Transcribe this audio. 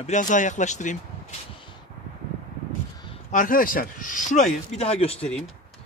Biraz daha yaklaştırayım. Arkadaşlar şurayı bir daha göstereyim.